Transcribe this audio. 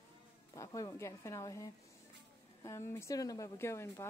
But I probably won't get anything out of here. We still don't know where we're going, but.